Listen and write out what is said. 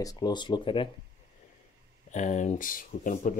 Nice close look at it, and we're gonna put it.